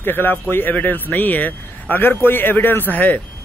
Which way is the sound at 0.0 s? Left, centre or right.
Left.